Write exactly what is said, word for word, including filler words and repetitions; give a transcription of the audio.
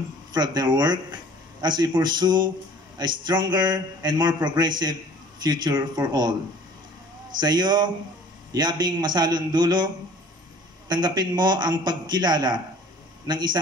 From their work as we pursue a stronger and more progressive future for all. Sa iyo, Yabing Masalon Dulo, tanggapin mo ang pagkilala ng isang